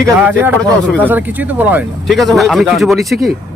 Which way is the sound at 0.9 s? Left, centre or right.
Centre.